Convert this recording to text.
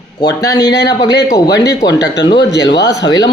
કોર્ટના નિર્ણયના પગલે કૌભાંડી કોન્ટ્રાક્ટરનો જેલવાસ હવે.